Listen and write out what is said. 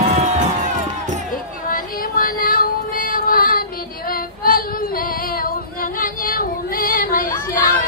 Ikiwa ni mwanaume Rabi ndiwe mfalme, umnyang'anye ume maisha.